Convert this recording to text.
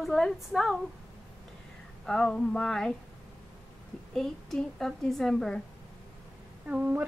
Let it snow. Oh my. The 18th of December. And what